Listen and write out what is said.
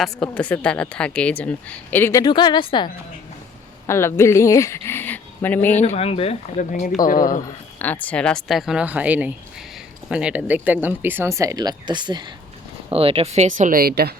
কাজ করতেছে তারা থাকে, এই জন্য। এদিক দিয়ে ঢুকার রাস্তা, আল্লাহ, বিল্ডিং এর মানে মেইন ভাঙবে, এটা ভেঙে দিতে। ও আচ্ছা, রাস্তা এখনো হয় নাই। মানে এটা দেখতে একদম পিছন সাইড লাগতেছে। ও, এটা ফেস হলো এটা।